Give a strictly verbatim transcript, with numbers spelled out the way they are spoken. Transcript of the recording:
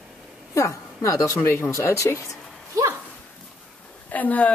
Ja, nou dat is een beetje ons uitzicht. Ja. En uh,